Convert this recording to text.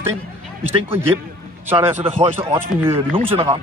Hvis den går hjem, så er det altså det højeste odds, vi nogensinde har ramt.